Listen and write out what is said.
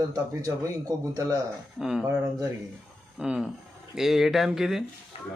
తప్పించబోయి ఇంకో గుంతల పడడం జరిగింది. ఏ టైంకి ఇది?